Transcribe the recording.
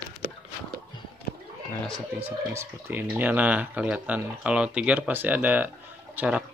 Nah, samping-samping seperti ininya. Nah, kelihatan kalau tiger pasti ada corak.